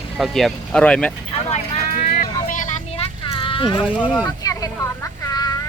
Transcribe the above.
ข้าวเกรียบอร่อยไหม อร่อยมากมาแวะร้านนี้นะคะ อื้อหือ ข้าวเกรียบเห็ดหอมนะคะ